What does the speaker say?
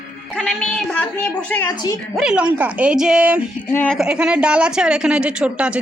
এখানে আমি ভাত নিয়ে বসে গেছি। ওরে লঙ্কা, এই যে এখানে ডাল আছে আর এখানে যে ছোট্ট আছে।